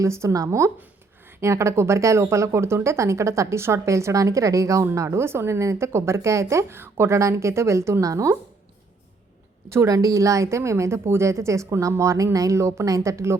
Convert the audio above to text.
పేలుస్తున్నాము. నేను అక్కడ కొబ్బరికాయ లోపల కొడుతుంటే తను ఇక్కడ 30 షాట్ పేల్చడానికి రెడీగా ఉన్నాడు. సో నేనైతే కొబ్బరికాయ అయితే కొట్టడానికి అయితే వెళ్తున్నాను. చూడండి, ఇలా అయితే మేమైతే పూజ అయితే చేసుకున్నాం. మార్నింగ్ 9 లోపు, 9:30 లోపు.